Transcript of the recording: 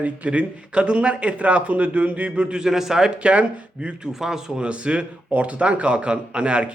Kadınlar etrafında döndüğü bir düzene sahipken Büyük Tufan sonrası ortadan kalkan anaerkil.